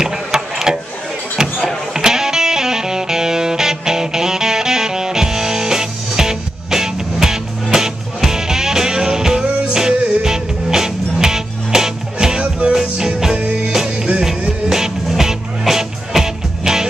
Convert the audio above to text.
Have mercy, baby.